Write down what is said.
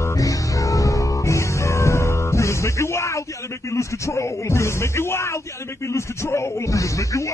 Feelings make me wild, yeah, they make me lose control. Feelings make me wild, yeah, they make me lose control. Feelings make me wild.